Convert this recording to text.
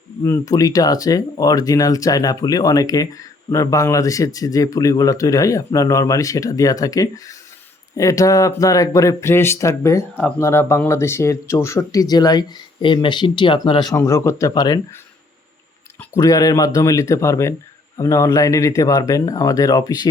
পুলিটা আছে original China পুলি। অনেকে আপনার বাংলাদেশের যে পুলিগুলো তৈরি হয় আপনার নর্মালি সেটা দেওয়া থাকে। এটা আপনার একবারে ফ্রেশ থাকবে। আপনারা বাংলাদেশের 64 জেলায় এই মেশিনটি আপনারা সংগ্রহ করতে পারেন, কুরিয়ারের মাধ্যমে নিতে পারবেন, আপনারা অনলাইনে নিতে পারবেন, আমাদের অফিসে।